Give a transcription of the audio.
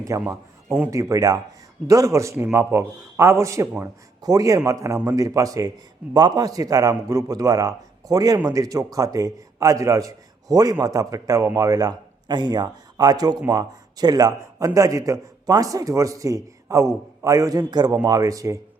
સંખ્યામાં ઉમટી પડ્યા. દર વર્ષની માફક આ વર્ષે પણ ખોડિયાર માતાના મંદિર પાસે બાપા સીતારામ ગ્રુપ દ્વારા ખોડિયાર મંદિર ચોક ખાતે આજરોજ હોળી માતા પ્રગટાવવામાં આવેલા. અહીંયા આ ચોકમાં છેલ્લા અંદાજિત 65 વર્ષથી આવું આયોજન કરવામાં આવે છે.